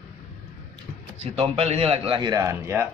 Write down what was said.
Si tompel ini lahiran ya.